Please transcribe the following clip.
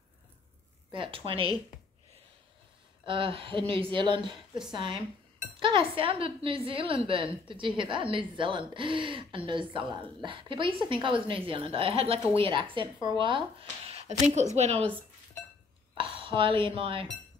About 20. In New Zealand, the same. God, I sounded New Zealand then. Did you hear that? New Zealand. New Zealand. People used to think I was New Zealand. I had like a weird accent for a while. I think it was when I was highly in my